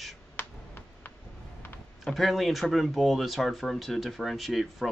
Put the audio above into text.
Apparently, Intrepid and Bold, it's hard for him to differentiate from